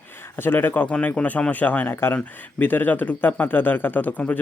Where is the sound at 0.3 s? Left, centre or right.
Left.